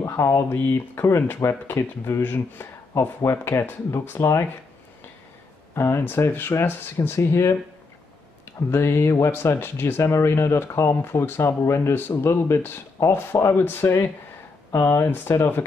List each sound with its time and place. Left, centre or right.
0.0 s speech: left
5.8 s speech: left
8.5 s speech: left